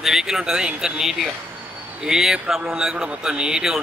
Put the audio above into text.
Vehicle ఉంటుంది, ఇంకా నీట్గా ఏ ప్రాబ్లం ఉన్నది కూడా మొత్తం నీట్గా.